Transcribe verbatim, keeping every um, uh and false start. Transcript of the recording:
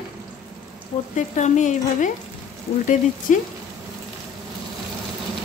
প্রত্যেকটা আমি এইভাবে উল্টে দিচ্ছি।